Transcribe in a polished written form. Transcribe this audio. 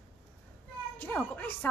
Do you know, I've got really